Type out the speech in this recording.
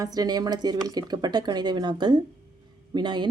ஆசிரியர் நியமன தேர்வில் கேட்கப்பட்ட கணித வினாக்கள். வினா எண்.